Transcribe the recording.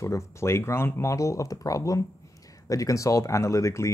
Sort of playground model of the problem that you can solve analytically.